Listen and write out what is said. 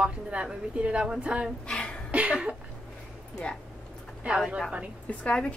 Walked into that movie theater that one time. Yeah. That was really funny. Describe a